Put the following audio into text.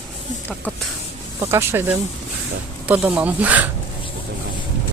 Так от, поки що йдемо по домам.